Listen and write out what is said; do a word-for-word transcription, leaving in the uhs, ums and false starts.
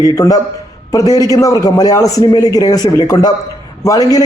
നൽകിയിട്ടുണ്ട്. പ്രതികരിക്കുന്നവർക്ക് മലയാള സിനിമയിലേക്ക് രഹസ്യ വിലക്കുണ്ട്. വഴങ്ങിയില്ലെങ്കിൽ.